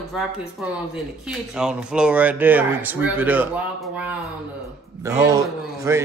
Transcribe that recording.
Drop his crumbs in the kitchen. On the floor right there, we can sweep it up. Walk around the whole room.